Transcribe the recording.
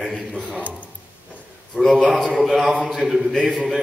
Hij liet me gaan. Vooral later op de avond in de benevelde.